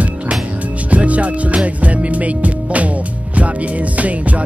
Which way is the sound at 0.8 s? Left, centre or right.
Right.